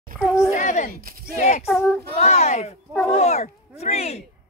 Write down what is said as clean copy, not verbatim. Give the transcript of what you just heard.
7, 6, 5, 4, 3.